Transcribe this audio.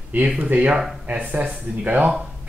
If they are assessed니까요.